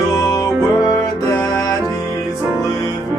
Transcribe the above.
Your word that is living.